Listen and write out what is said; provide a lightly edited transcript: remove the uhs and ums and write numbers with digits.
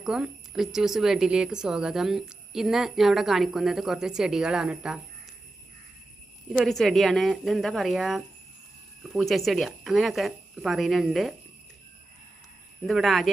റിച്ചൂസ് വേൾഡിലേക്ക് സ്വാഗതം. ഇന്ന് ഞാൻ ഇവിടെ കാണിക്കുന്നത് കുറച്ച് ചെടികളാണ് കേട്ടോ. ഇതൊരു ചെടിയാണ്. ഇതെന്താ പറയുക, പൂച്ചച്ചെടിയാണ് അങ്ങനെയൊക്കെ പറയുന്നുണ്ട്. ഇതിവിടെ ആദ്യം.